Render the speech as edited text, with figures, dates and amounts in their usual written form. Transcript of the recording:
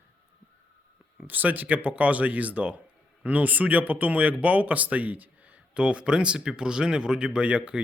Все тільки покаже їзда. Ну, судя по тому, як балка стоїть, то в принципі пружини вроді би як.